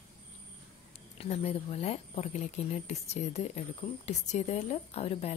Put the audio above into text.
നമ്മളിതുപോലെ പുറകിലേക്ക് ഇങ്ങനെ ട്വിസ്റ്റ് ചെയ്ത് എടുക്കും. ട്വിസ്റ്റ് ചെയ്താൽ ആ ഒരു